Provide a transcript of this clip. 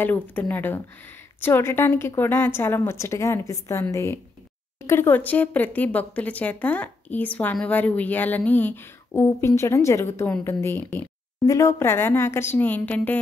ఊపుతున్నాడు. చూడటానికి కూడా చాలా ముచ్చటగా అనిపిస్తుంది. ఇక్కడికి వచ్చే ప్రతి భక్తుల చేత ఈ స్వామివారి ఉయ్యాలని ఊపించడం జరుగుతూ ఉంటుంది. ఇందులో ప్రధాన ఆకర్షణ ఏంటంటే.